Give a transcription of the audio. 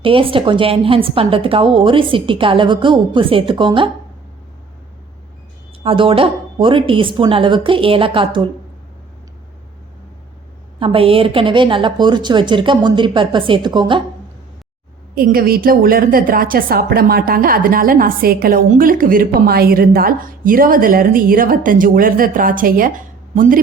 டேஸ்ட்டை கொஞ்சம் என்ஹான்ஸ் பண்ணுறதுக்காக ஒரு சிட்டிக்கு அளவுக்கு உப்பு சேர்த்துக்கோங்க. அதோட 1 டீஸ்பூன் அளவுக்கு ஏலக்காய் தூள். நம்ம ஏற்கனவே நல்லா பொரிச்சு வச்சுருக்க முந்திரி பருப்பை சேர்த்துக்கோங்க. எங்கள் வீட்டில் உலர்ந்த திராட்சை சாப்பிட மாட்டாங்க, அதனால நான் சேர்க்கலை. உங்களுக்கு விருப்பமாயிருந்தால் 20லேருந்து 25 உலர்ந்த திராட்சையை முந்திரி